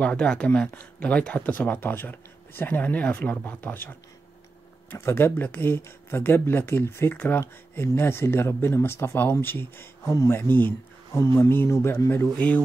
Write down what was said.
وبعدها كمان لغاية حتى 17، بس إحنا هنقف ل 14. فجاب لك إيه؟ فجاب لك الفكرة، الناس اللي ربنا ما اصطفاهمش هم مين، هم مين وبيعملوا إيه.